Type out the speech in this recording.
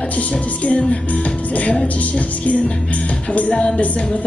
To shed your skin? Does it hurt to shed your skin? Have we learned a single